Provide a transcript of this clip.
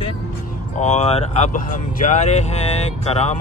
और अब हम जा रहे हैं करामा।